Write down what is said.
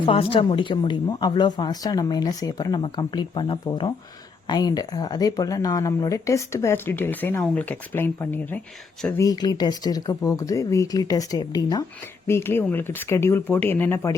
ஃபாஸ்ட்டாக முடிக்க முடியுமோ அவ்வளோ ஃபாஸ்ட்டாக நம்ம என்ன செய்ய போகிறோம், நம்ம கம்ப்ளீட் பண்ண போகிறோம். அண்ட் அதே போல் நான் நம்மளோட டெஸ்ட் பேட்ச் டீட்டெயில்ஸையும் நான் உங்களுக்கு எக்ஸ்பிளைன் பண்ணிடுறேன். So weekly test இருக்க போகுது. வீக்லி டெஸ்ட் எப்படின்னா, வீக்லி உங்களுக்கு ஸ்கெடியூல் போட்டு என்னென்ன.